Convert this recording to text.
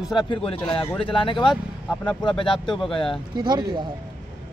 दूसरा फिर गोली चलाया। गोली चलाने के बाद अपना पूरा बेजाबते हुए गया है। किधर गया है?